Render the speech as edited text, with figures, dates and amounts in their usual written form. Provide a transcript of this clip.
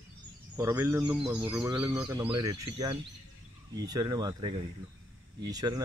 കുറവിൽ നിന്നും മുറിവുകളിൽ നിന്നൊക്കെ നമ്മളെ രക്ഷിക്കാൻ ഈശ്വരന് മാത്രമേ കഴിയുള്ളൂ. ഈശ്വരൻ.